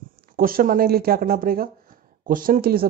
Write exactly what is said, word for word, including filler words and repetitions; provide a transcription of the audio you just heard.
Question बनाने के लिए क्या करना पड़ेगा? क्वेश्चन के लिए।